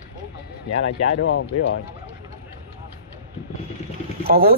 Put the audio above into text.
Nhả lại trái đúng không? Biết rồi. Hồ Vũ.